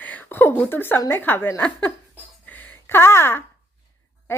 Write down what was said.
ও ভুতুর সামনে খাবে না, খা।